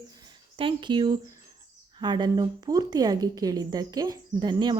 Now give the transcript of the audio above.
Thank you. ಹಾಡನ್ನು ಪೂರ್ತಿಯಾಗಿ ಕೇಳಿದ್ದಕ್ಕೆ ಧನ್ಯವಾದ.